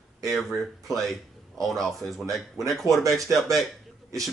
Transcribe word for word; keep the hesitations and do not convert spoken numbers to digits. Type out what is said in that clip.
Every play on offense. When that when that quarterback step back, it should